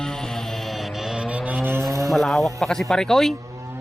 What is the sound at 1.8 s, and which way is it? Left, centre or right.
Cattle, right.